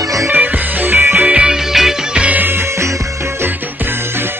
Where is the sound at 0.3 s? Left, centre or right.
Right.